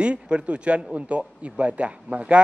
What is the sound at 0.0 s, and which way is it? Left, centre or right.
A man's voice, right.